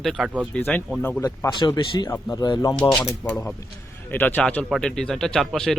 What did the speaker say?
Cutwork design, ওড়নাগুলো পাশেও বেশি, আপনার লম্বা অনেক বড় হবে। এটা হচ্ছে আঁচল পাটের ডিজাইনটা, চারপাশে।